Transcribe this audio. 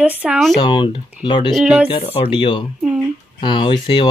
Sound, loud speaker, audio. हाँ, वैसे ही।